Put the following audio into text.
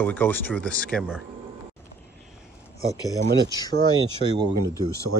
So it goes through the skimmer. Okay, I'm going to try and show you what we're going to do. So